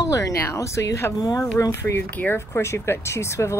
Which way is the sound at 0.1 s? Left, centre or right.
Left.